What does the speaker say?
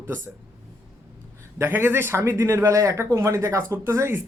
করতেছে। দেখা গেছে স্বামী দিনের বেলায় একটা কোম্পানিতে কাজ করতেছে,